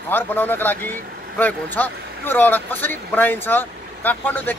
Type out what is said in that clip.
घर बनाउनका लागि प्रयोग हुन्छ। यो रड कसरी बनाइन्छ, काठमाडौँदेखि।